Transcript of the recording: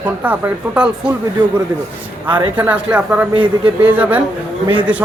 ফোনটা আপনাকে total full video করে দেবো। আর এখানে আসলে আপনারা মেহেদিকে পেয়ে যাবেন। মেহেদি।